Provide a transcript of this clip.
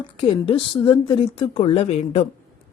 என்று சுதந்திரித்து கொள்ள வேண்டும்.